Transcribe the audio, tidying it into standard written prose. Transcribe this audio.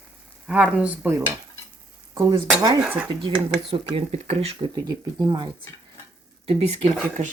Гарно збила. Коли збивається, тоді він високий, він під кришкою тоді піднімається. Тобі скільки, кажи?